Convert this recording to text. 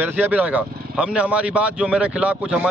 बेरसिया भी रहेगा। हमने हमारी बात जो मेरे खिलाफ कुछ हमारे।